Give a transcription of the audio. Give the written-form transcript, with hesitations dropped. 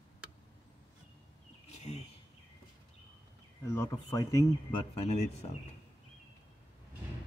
Okay. A lot of fighting, but finally it's out.